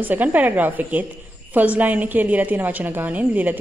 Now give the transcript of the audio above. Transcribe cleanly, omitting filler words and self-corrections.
Second paragraph එකෙත් first line එකේ ලියලා තියෙන වචන ගානෙන් ලියලා.